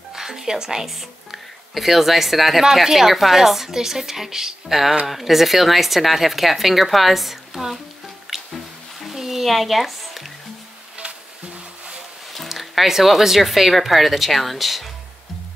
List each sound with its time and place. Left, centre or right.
0.1 s a woman's voice: centre
8.3 s music: centre
11.0 s music: right
12.4 s speech: centre